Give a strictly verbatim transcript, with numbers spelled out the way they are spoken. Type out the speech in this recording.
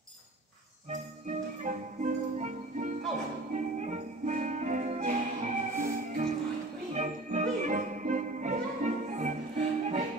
Hold. Yes. Good boy. Wait. Wait. Yes. Wait.